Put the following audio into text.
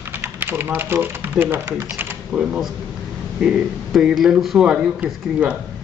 Formato de la fecha. Podemos pedirle al usuario que escriba.